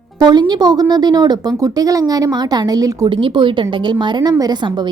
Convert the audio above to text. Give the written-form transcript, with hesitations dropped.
പൊളിഞ്ഞു പോകുന്നതിനോടൊപ്പം കുട്ടികളെങ്ങാനും ആ ടണലിൽ കുടുങ്ങിപ്പോയിട്ടുണ്ടെങ്കിൽ മരണം വരെ സംഭവിക്കും.